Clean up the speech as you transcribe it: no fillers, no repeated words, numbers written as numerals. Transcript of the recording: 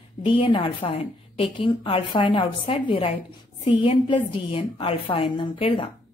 Dn alpha n. Taking alpha n outside, we write Cn plus Dn alpha n നമുക്ക് എഴുതാം.